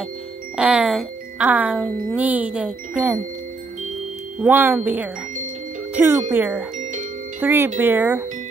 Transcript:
And I need to drink 1 beer, 2 beer, 3 beer.